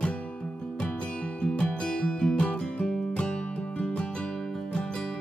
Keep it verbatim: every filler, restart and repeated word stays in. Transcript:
(no speech)